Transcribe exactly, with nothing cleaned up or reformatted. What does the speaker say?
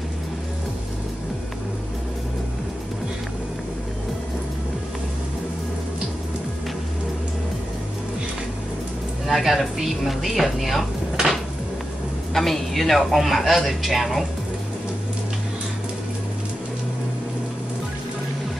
And I gotta feed Malia now. I mean, you know, on my other channel.